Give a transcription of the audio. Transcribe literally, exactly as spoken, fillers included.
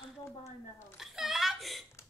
I'm going behind the house.